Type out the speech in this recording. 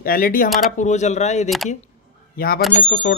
LED हमारा पूर्व जल रहा है, ये देखिए यहाँ पर मैं इसको शॉर्ट।